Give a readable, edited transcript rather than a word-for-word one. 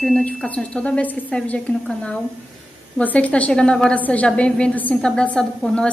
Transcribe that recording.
Notificações toda vez que sai vídeo aqui no canal. Você que está chegando agora, seja bem-vindo, sinta abraçado por nós.